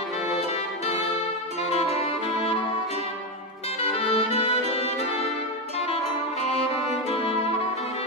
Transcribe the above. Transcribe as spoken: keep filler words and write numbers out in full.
(no speech)